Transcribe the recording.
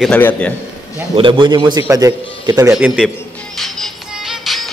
Kita lihat ya. Udah bunyi musik Pak Jack. Kita lihat intip.